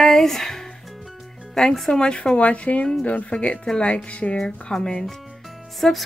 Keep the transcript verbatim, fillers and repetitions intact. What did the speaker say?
Guys, thanks so much for watching. Don't forget to like, share, comment, subscribe.